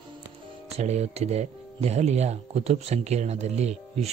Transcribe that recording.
ಸೆಳೆಯುತ್ತಿದೆ. ದೆಹಲಿಯ ಕುತುಬ್ ಸಂಕೀರ್ಣದಲ್ಲಿ.